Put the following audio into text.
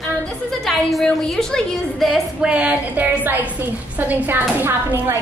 This is a dining room. We usually use this when there's something fancy happening, like